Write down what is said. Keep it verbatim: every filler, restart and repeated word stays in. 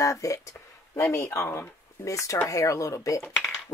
Love it. Let me um mist her hair a little bit.